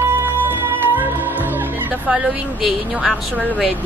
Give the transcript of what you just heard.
Then the following day, yun yung actual wedding.